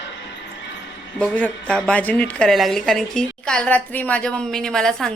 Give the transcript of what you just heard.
बघू शकता, भाजी नीट करायला लागली, कारण की काल रात्री माझ्या मम्मीने मला सांगितलं.